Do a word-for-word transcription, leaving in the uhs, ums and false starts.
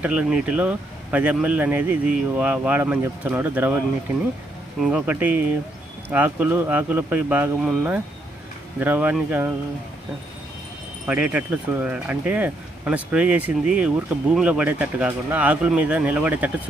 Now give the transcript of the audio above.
లీటర్ల నీటిలో పది ఎంఎల్ అనేది ఇది వా వాడమని చెప్తున్నాడు ద్రవ నీటిని. ఇంకొకటి ఆకులు ఆకులపై భాగం ఉన్న ద్రవాన్ని పడేటట్లు చూ అంటే మనం స్ప్రే చేసింది ఊరికే భూమిలో పడేటట్టు కాకుండా ఆకుల మీద నిలబడేటట్టు.